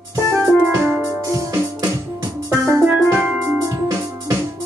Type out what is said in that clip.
(no speech)